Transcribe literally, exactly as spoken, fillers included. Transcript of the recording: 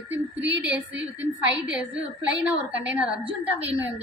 Within three days, within five days ப்ளைனாக ஒரு container அர்ஜென்ட்டாக வேணும்.